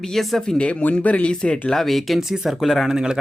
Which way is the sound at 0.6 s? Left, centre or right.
Left.